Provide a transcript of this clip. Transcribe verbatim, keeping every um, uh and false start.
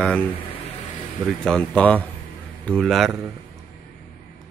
Beri contoh dolar.